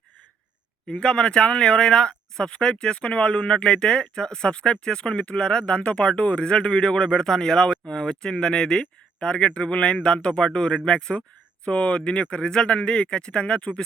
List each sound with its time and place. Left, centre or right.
0.9 s speech: left
6.8 s speech: centre